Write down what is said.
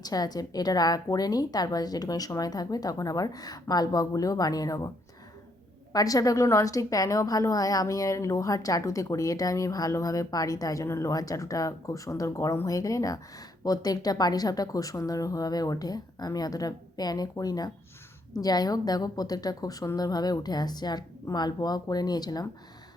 ইচ্ছা আছে, এটা করে নিই, তারপর যেটুকুনি সময় থাকবে তখন আবার মালপোয়াগুলোও বানিয়ে নেবো। পাটিসাপটাগুলো ননস্টিক প্যানেও ভালো হয়, আমি আর লোহার চাটুতে করি, এটা আমি ভালোভাবে পারি, তাই জন্য লোহার চাটুটা খুব সুন্দর গরম হয়ে গেলে না প্রত্যেকটা পাটিসাপটা খুব সুন্দরভাবে ওঠে। আমি অতটা প্যানে করি না। যাই হোক, দেখো প্রত্যেকটা খুব সুন্দরভাবে উঠে আসছে। আর মালপোয়াও করে নিয়েছিলাম।